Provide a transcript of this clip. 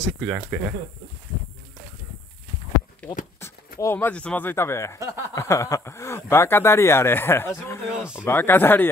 シックじゃなくて。おっと、お、マジつまずいたべ。バカダリあれ。足元よし。バカダリ。